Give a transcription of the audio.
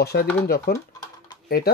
বসায় দিবেন যখন এটা।